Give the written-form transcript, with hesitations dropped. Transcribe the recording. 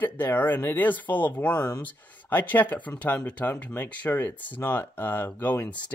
it there, and it is full of worms. I check it from time to time to make sure it's not going stale.